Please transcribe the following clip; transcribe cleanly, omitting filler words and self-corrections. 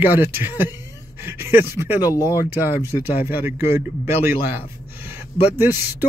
Gotta tell you, it's been a long time since I've had a good belly laugh. But this story.